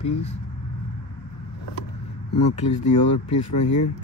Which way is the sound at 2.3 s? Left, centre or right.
Left.